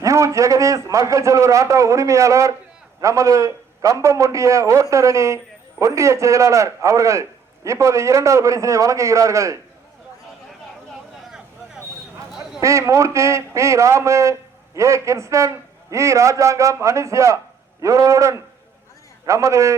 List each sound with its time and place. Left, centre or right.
0.0 s a man's voice: right
12.3 s a sound: centre
12.5 s a man's voice: right